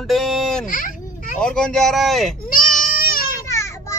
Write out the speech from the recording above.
और कौन जा रहा है?